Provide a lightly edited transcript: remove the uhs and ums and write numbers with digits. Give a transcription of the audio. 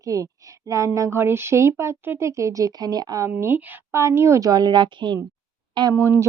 রান্নাঘরের সেই পাত্র থেকে যেখানে আপনি পানীয় জল রাখেন। এমন।